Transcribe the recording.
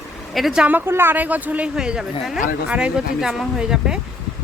এটা জামা করলে 2.5 গজ হলেই হয়ে যাবে, তাই না? 2.5 গজ জামা হয়ে যাবে।